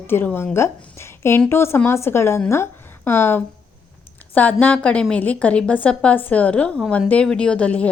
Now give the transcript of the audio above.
ಗೊತ್ತಿರುವಂಗೆ 8 ಸಮಾಸಗಳನ್ನು ಸಾಧನಾ ಅಕಾಡೆಮಿಲಿ Karibasappa sir ಒಂದೇ ವಿಡಿಯೋದಲ್ಲಿ.